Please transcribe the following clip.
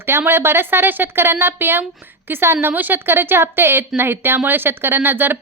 त्यामुळे बऱ्याच साऱ्या शेतकऱ्यांना PM किसान नमो शेतकऱ्याचे हप्ते येत नाहीत. त्यामुळे शेतकऱ्यांना जर